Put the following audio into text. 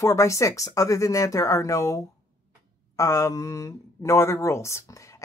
4x6. Other than that, there are no other rules.